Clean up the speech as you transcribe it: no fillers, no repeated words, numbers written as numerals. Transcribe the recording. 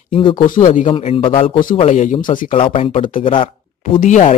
இங்கு கொசு அதிகம் என்பதால் கொசு வலையையும் சசிகலா பயன்படுத்துகிறார். புதிய